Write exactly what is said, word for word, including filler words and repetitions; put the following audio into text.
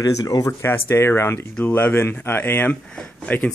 It is an overcast day around eleven A M I can